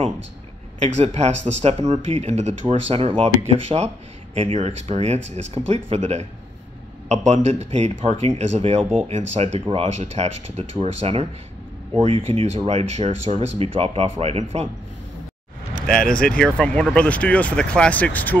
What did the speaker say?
Exit past the step and repeat into the Tour Center lobby gift shop, and your experience is complete for the day. Abundant paid parking is available inside the garage attached to the Tour Center, or you can use a rideshare service and be dropped off right in front. That is it here from Warner Brothers Studios for the Classics Tour.